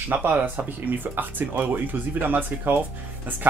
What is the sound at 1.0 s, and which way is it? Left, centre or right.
Speech, right.